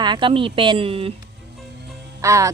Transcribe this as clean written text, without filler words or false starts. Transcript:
ก็มีเป็น